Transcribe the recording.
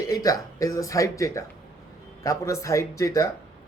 এইটা এই যে সাইড যেটা, কাপড়ের সাইড যেটা,